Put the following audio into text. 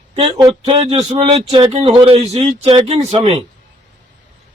کہ اوتھے جس ویلے چیکنگ ہو رہی سی، چیکنگ سمیں۔